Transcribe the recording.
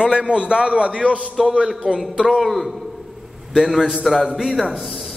No le hemos dado a Dios todo el control de nuestras vidas.